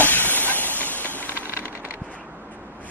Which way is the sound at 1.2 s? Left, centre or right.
Right.